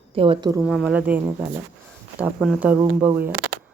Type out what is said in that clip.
तेव्हा तो रूम आम्हाला देण्यात आला. तर आपण आता रूम बघूया.